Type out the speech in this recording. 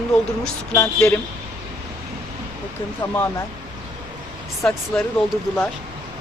Doldurmuş sukulentlerim. Bakın tamamen saksıları doldurdular.